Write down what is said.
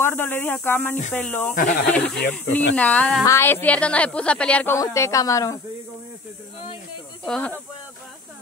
Gordo le dije a Cama, ni pelón, ni nada. Ah, es cierto, no se puso a pelear con usted, Camarón. Seguir con este entrenamiento. No puedo pasar.